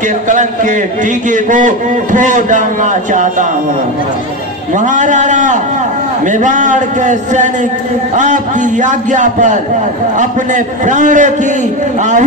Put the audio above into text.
के कलंक के टीके को धो डालना चाहता हूँ। महाराणा, मेवाड़ के सैनिक आपकी आज्ञा पर अपने प्राणों की।